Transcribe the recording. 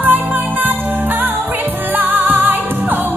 Right for not a reply. Oh.